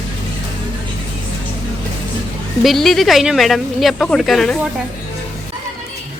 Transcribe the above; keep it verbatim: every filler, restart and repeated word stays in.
Bill ഇത് കഴിഞ്ഞു madam, ഇനി എപ്പോൾ കൊടുക്കാനാണ്? പോട്ടെ.